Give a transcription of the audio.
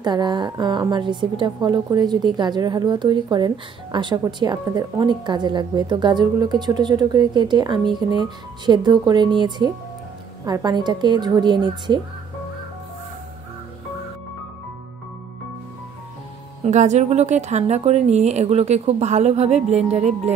তারা আমার রেসিপিটা ফলো করে যদি গাজরের হালুয়া তৈরি করেন, আশা করছি আপনাদের অনেক কাজে লাগবে। তো গাজরগুলোকে ছোট ছোট করে কেটে আমি এখানে সেদ্ধ করে নিয়েছি আর পানিটাকে ঝরিয়ে নিচ্ছি। গাজরগুলোকে ঠান্ডা করে নিয়ে এগুলোকে খুব ভালোভাবে ব্লেন্ডারে